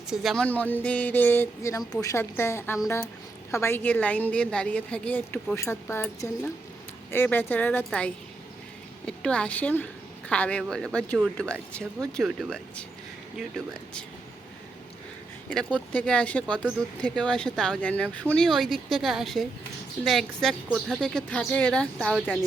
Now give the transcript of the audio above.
যেমন মন্দিরে যেরকম প্রসাদ দেয়, আমরা সবাই গিয়ে লাইন দিয়ে দাঁড়িয়ে থাকি একটু প্রসাদ পাওয়ার জন্য। এই বেচারারা তাই একটু আসে খাবে বলে, বা জুট বাজছে গো, জুট বাজছে, জুট বাজছে। এরা কোত্থেকে আসে, কত দূর থেকেও আসে তাও জানি না। শুনি ওই দিক থেকে আসে, কিন্তু এক্স্যাক্ট কোথা থেকে থাকে এরা তাও জানি।